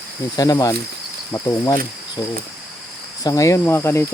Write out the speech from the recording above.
Minsan naman matumal. So sa ngayon mga kanito.